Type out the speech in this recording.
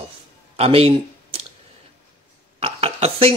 I mean, I think